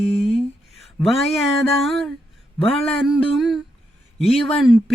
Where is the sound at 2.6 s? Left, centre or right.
Left.